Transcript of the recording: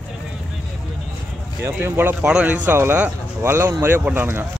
எப்பயும் போல் படம் ரிலீஸ் ஆகலை, வல்லவன் மாதிரியே பண்ணுறானுங்க.